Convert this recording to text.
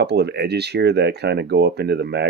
Couple of edges here that kind of go up into the mag.